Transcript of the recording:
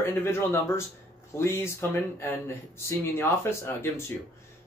Individual numbers, please come in and see me in the office and I'll give them to you.